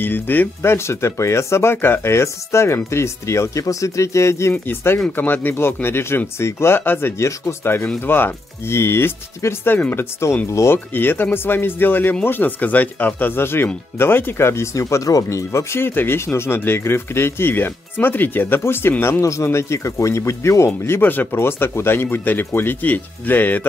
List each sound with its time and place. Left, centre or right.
0.0 s speech: left
0.6 s speech: left
10.2 s speech: left
10.9 s speech: left
19.2 s speech: left
21.0 s speech: left